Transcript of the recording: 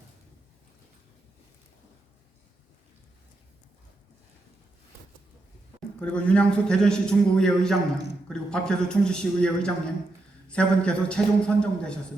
그리고 윤양수 대전시 중구의회 의장님, 그리고 박혜수 충주시의회 의장님 세 분께서 최종 선정되셨습니다.